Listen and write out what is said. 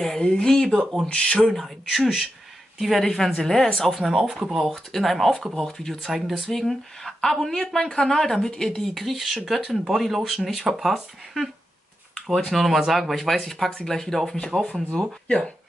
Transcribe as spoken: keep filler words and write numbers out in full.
Der Liebe und Schönheit. Tschüss. Die werde ich, wenn sie leer ist, auf meinem Aufgebraucht, in einem Aufgebraucht-Video zeigen. Deswegen abonniert meinen Kanal, damit ihr die griechische Göttin Bodylotion nicht verpasst. Hm. Wollte ich nur noch mal sagen, weil ich weiß, ich packe sie gleich wieder auf mich rauf und so. Ja.